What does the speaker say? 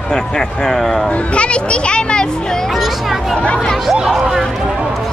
Kann ich dich einmal filmen? Alicia, der Mutter steht.